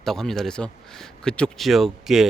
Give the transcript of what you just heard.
합니다. 그래서 그쪽 지역에